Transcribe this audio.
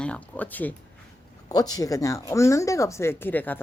꽃이 그냥 없는 데가 없어요. 길에 가도.